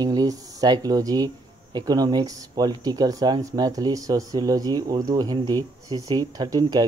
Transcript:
English, psychology, economics, political science, Maithili, sociology, Urdu, Hindi, CC 13 का।